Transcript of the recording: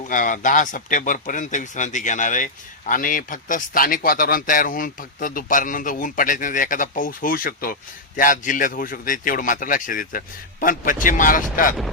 10 सप्टेंबरपर्यंत विश्रांती घेणार आहे आणि फक्त स्थानिक वातावरण तयार होऊन फक्त दुपारनंतर ऊन पडल्याच्यानंतर एखादा पाऊस होऊ शकतो, त्या जिल्ह्यात होऊ शकतो, तेवढं मात्र लक्षात द्यायचं. पण पश्चिम महाराष्ट्रात.